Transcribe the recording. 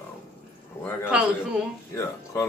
What can I say? Connoisseur. Yeah,